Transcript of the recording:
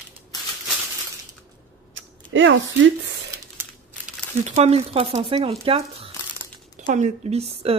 Et ensuite, du 3354, 3800,